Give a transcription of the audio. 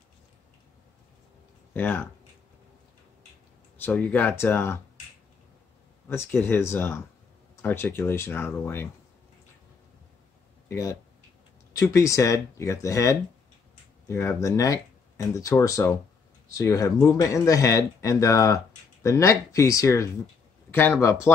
Yeah. So you got, let's get his articulation out of the way. You got two-piece head. You got the head, you have the neck, and the torso. So you have movement in the head, and the neck piece here is kind of a